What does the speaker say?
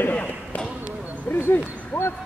Рыжий, вот.